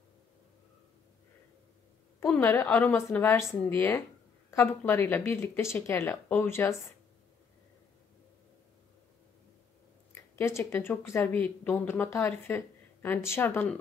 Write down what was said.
Bunları aromasını versin diye kabuklarıyla birlikte şekerle ovacağız. Gerçekten çok güzel bir dondurma tarifi. Yani dışarıdan